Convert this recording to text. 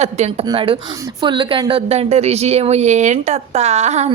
తింటున్నాడు. ఫుల్ కండి వద్దంటే రిషి ఏమో ఏంటత్తా.